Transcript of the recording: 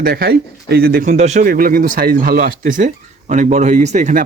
দেখাই, এই যে দেখুন দর্শক, এগুলো কিন্তু সাইজ ভালো আসতেছে, অনেক বড় হয়ে গেছে। এখানে।